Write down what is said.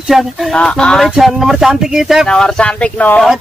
Jan, nomornya jan nomor cantik iki, Cep. Nomor cantik no.